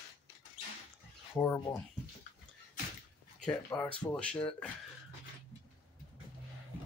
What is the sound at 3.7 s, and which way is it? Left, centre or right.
Speech, centre.